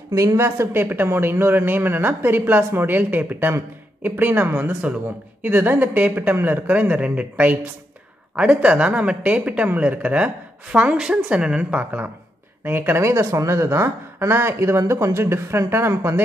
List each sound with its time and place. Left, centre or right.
0.1 s a woman's voice: right
0.4 s speech: right
12.6 s speech: right
13.0 s speech: right